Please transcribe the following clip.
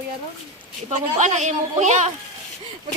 Ipamubuan ang imo kuya.